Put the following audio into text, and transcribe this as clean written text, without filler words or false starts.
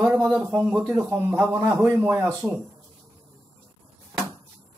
মাজত সংহতিৰ সম্ভাৱনা হৈ মই আছোঁ।